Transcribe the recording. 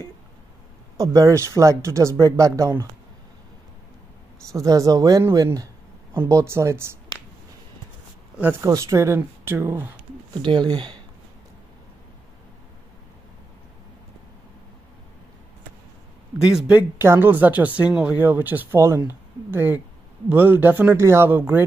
a bearish flag to just break back down. So there's a win-win on both sides. Let's go straight into the daily. These big candles that you're seeing over here, which is fallen, they will definitely have a great